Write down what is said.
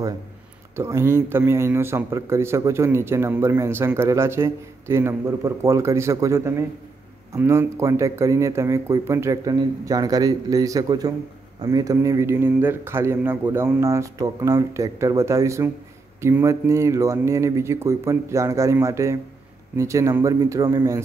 હોય તો અહીં તમે અહીંનો સંપર્ક કરી શકો છો. નીચે નંબર મેન્શન કરેલા છે, તો એ નંબર ઉપર કોલ કરી શકો છો. તમે અમનો કોન્ટેક્ટ કરીને તમે કોઈપણ ટ્રેક્ટરની જાણકારી લઈ શકો છો. અમે તમને વિડીયોની અંદર ખાલી એમના ગોડાઉનના સ્ટોકના ટ્રેક્ટર બતાવીશું. કિંમતની, લોનની અને બીજી કોઈપણ જાણકારી માટે નીચે નંબર મિત્રો અમે મેન્શન.